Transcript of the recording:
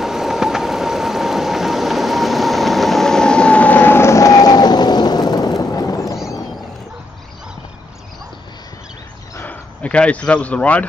Okay, so that was the ride.